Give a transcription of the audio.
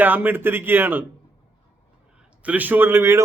ജാമ്യം എടുത്തിരിക്കുകയാണ്. തൃശ്ശൂരിൽ വീട്.